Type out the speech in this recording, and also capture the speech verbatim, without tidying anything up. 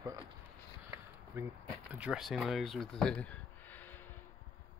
But I've been addressing those with the